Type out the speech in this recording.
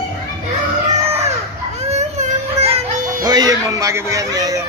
ओ ये मम्मा के बगैर नहीं आएगा।